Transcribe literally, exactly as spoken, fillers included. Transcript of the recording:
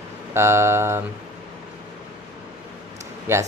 Um, yeah.